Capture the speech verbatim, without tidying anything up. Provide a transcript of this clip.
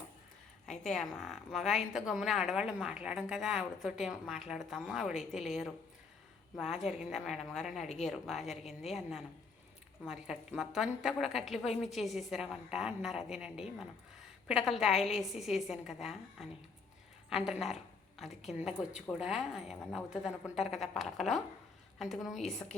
అయితే మా మగ ఇంత గమ్మున ఆడవాళ్ళు మాట్లాడం కదా, ఆవిడతోటి మాట్లాడతాము, ఆవిడైతే లేరు. బాగా జరిగిందా మేడం గారు అని అడిగారు. బాగా జరిగింది అన్నాను. మరి కట్ మొత్తం అంతా కూడా కట్లు పొయ్యి మీద చేసేసారా వంట అంటున్నారు. అదేనండి, మనం పిడకలు దాయలేసి చేశాను కదా అని అంటున్నారు. అది కింద గొచ్చు కూడా ఏమన్నా అవుతుంది అనుకుంటారు కదా పలకలో, అందుకు నువ్వు ఇసుక.